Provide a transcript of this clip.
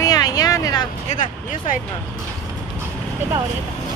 यहाँनिर यता यो साइडमा। यता हो, यता।